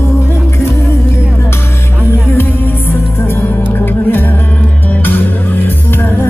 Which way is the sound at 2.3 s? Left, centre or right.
Left.